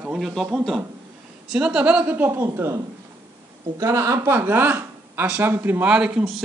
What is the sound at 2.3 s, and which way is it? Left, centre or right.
A woman's voice, right.